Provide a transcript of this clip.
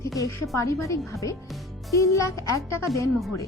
থেকে এসে পারিবারিকভাবে 3,01,000 টাকা দেনমোহরে।